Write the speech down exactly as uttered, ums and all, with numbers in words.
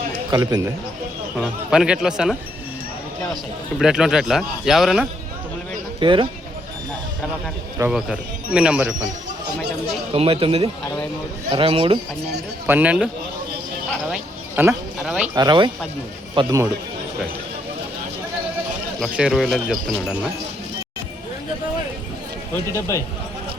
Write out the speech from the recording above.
కలిపింది. ఆ, పనికి ఎట్లా వస్తానా? ఇట్లే వస్తాయి. ఇప్పుడు ఎట్లా ఉంటాయి? ఎట్లా? ఎవరన్నా? పేరు? ప్రభాకర్. ప్రభాకర్. మీ నెంబర్ చెప్పండి. తొంభై తొమ్మిది. తొంభై తొమ్మిది. అరవై మూడు. అరవై మూడు. పన్నెండు. పన్నెండు. అరవై. అన్న? అరవై. అరవై. పదమూడు. పదమూడు. రైట్. లక్ష ఇరవై వేలు చెప్తున్నాడు అన్న. ఒకటి డెబ్బై.